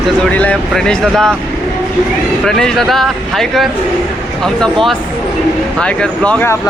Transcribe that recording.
जोडीला आहे प्रणेश दादा. प्रणेश दादा, हाय कर. आमचा बॉस, हाय कर. ब्लॉग आहे आपला.